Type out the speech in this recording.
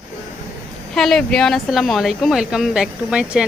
Hello everyone, আসসালামু আলাইকুম, welcome back to my channel.